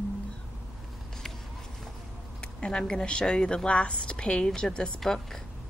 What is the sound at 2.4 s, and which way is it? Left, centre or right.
A woman's voice, left.